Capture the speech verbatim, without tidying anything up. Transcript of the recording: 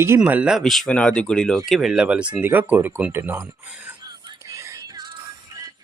మళ్ళా విశ్వనాథ గుడిలోకి వెళ్ళవలసిందిగా కోరుకుంటున్నాను.